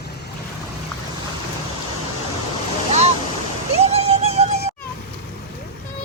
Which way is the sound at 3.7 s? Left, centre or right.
Centre.